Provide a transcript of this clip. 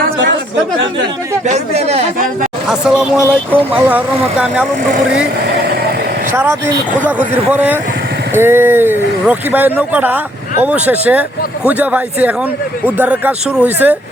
আসসালামু আলাইকুম, আল্লাহর রহমতে আমি আলম ডুবুরি। সারাদিন খোঁজাখুঁজির পরে এই রকি ভাইয়ের নৌকাটা অবশেষে খুঁজে পাইছি। এখন উদ্ধারের কাজ শুরু হয়েছে।